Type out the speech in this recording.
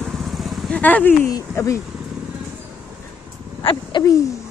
Abby, Abby, Abby, Abby.